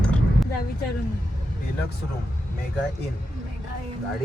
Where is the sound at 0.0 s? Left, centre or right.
Centre.